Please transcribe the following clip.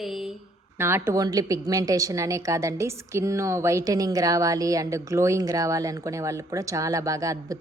Not only pigmentation అనే కాదండి, skin whitening రావాలి అండ్ గ్లోయింగ్ రావాలి అనుకునే వాళ్ళకి కూడా చాలా బాగా అద్భుతం.